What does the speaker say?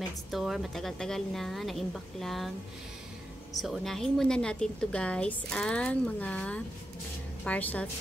Store. Matagal-tagal na, naimbak lang. So, unahin muna natin to guys, ang mga parcel.